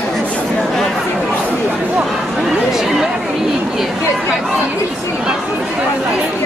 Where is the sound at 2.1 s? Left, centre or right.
Centre.